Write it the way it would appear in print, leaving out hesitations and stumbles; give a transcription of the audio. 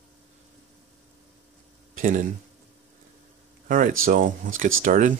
Pinyin. Alright, so let's get started.